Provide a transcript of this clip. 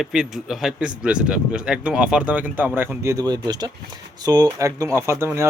5 piece dress এটা একদম offer দামে কিন্তু আমরা এখন দিয়ে দেবো এই ড্রেসটা। সো একদম অফার দামে নেওয়ার।